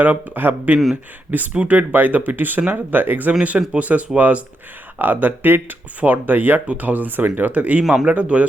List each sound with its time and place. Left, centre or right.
0.0 s speech: right